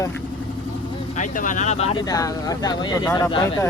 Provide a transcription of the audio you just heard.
કાંઈ તમારા નાણા બાંધી અડધા વયા નાડા બાંધતા.